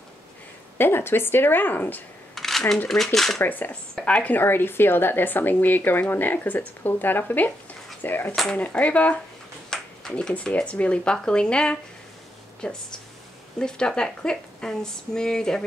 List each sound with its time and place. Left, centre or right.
0.7 s speech: left
2.3 s a sound: centre
2.9 s speech: centre
3.4 s speech: left
3.9 s a woman's voice: left
4.3 s speech: left
8.5 s speech: left
9.7 s a sound: centre
10.1 s speech: centre